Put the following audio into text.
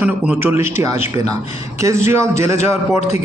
39টি আসবে না। কেজরিওয়াল জেলে যাওয়ার পর থেকে।